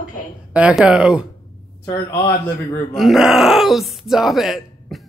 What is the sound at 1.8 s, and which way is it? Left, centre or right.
Speech, centre.